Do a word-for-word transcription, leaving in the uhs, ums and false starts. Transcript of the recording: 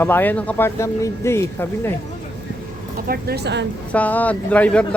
Kabayan ng kapartner ni Jay, sabi niya eh. Kapartner saan? Sa driver.